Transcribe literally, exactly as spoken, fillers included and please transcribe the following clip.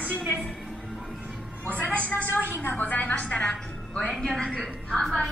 心です。お探しの商品がございましたら、ご遠慮なく販売。